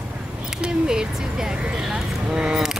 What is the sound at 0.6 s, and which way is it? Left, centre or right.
Speech, centre.